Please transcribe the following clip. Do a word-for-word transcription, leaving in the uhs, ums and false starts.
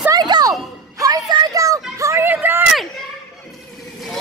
Psycho! Hi, Psycho! How are you doing?